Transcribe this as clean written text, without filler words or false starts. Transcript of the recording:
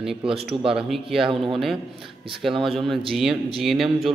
यानी +2 12वीं किया है उन्होंने। इसके अलावा जो उन्होंने GNM जो।